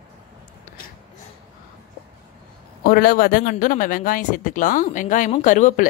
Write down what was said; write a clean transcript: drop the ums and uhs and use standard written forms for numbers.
ஓரளவு வதங்கண்டும் நம்ம வெங்காயம் சேர்த்துக்கலாம். வெங்காயமும் கருவேப்பிலை.